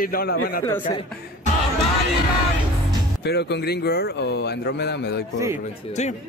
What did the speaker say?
No la van a tocar. Pero con Green World o Andrómeda me doy por vencido. Sí.